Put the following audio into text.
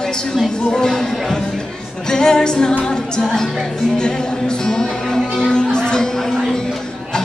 To avoid, but there's not a doubt, and there's one thing.